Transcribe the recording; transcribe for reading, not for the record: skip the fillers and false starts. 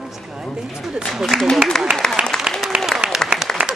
That's what it's supposed to look like.